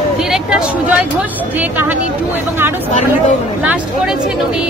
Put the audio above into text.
Director Sujoy Ghosh, যে কাহানি 2 এবং আরো লাস্ট করেছেন উনি।